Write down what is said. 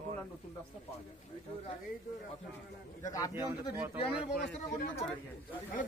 নতুন রাস্তা পাওয়া যাবে না। এটা হচ্ছে আপনি অন্তত রিপেয়ারের ব্যবস্থাটা করুন।